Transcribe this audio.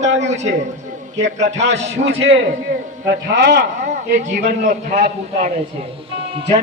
બતાવ્યું છે કે કથા શું છે. કથા એ જીવનનો થાક ઉતારે છે.